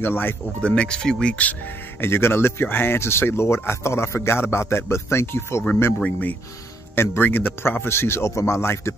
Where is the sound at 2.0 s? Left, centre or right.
Left.